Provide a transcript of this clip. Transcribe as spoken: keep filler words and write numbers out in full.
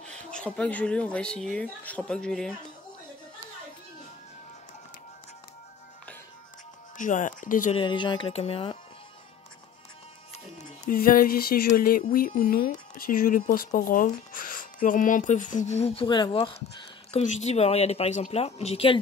Je crois pas que je l'ai, on va essayer. Je crois pas que je l'ai. Je vais... Désolé les gens avec la caméra. Vérifier si je l'ai, oui ou non. Si je l'ai pas, c'est pas grave. Au moins après, vous, vous pourrez l'avoir. Comme je dis, bah regardez par exemple là, j'ai quel